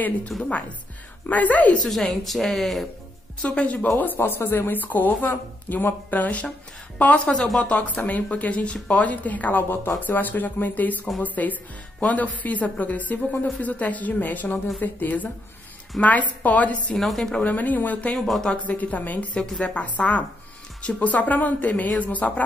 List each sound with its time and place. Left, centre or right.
0.3 s speech: centre
1.2 s a woman's voice: left
1.9 s speech: centre
3.4 s a woman's voice: left
4.2 s a woman's voice: left
7.4 s a woman's voice: centre
7.7 s a woman's voice: left
16.9 s a woman's voice: centre
17.4 s a woman's voice: left
18.1 s a woman's voice: centre
18.5 s a woman's voice: left